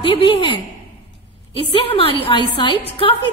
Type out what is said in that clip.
भी हैं। इससे हमारी आईसाइट काफी।